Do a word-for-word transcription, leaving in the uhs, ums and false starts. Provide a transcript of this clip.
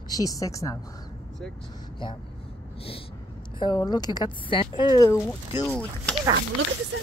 She's six now. Six? Yeah. Oh, look, you got sand. Oh, dude, get up. Look at the sand.